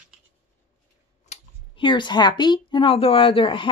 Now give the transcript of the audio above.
Here's Happy, and although I